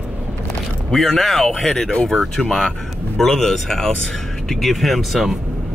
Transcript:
We are now headed over to my brother's house to give him some